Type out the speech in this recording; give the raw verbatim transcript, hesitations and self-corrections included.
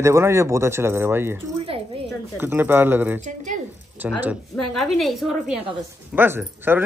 देखो ना, ये बहुत अच्छे लग रहे हैं भाई, ये चूल टाइप है। चंचल। कितने प्यारे लग रहे हैं। चंचल। चंचल। महंगा भी नहीं, सौ रुपया का बस। बस सर।